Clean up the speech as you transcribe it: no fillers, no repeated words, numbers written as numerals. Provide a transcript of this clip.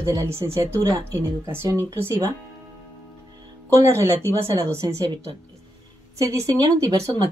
De la licenciatura en Educación Inclusiva con las relativas a la docencia virtual. Se diseñaron diversos